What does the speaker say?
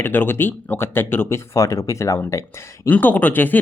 దొరుకుతాయి, ఒక 30 rupees 40 rupees ఇలా ఉంటాయి. ఇంకొకటి వచ్చేసి.